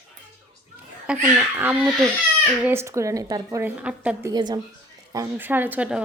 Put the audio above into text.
এখন আম্মু তো রেস্ট করে নি, তারপরে 8টার দিকে যাম। এখন 6:30।